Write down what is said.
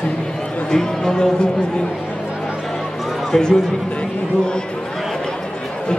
Y no lo dudes, que yo elijo.